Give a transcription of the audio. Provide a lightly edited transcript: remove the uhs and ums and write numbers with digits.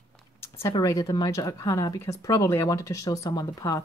Separated the major arcana because probably I wanted to show someone the path.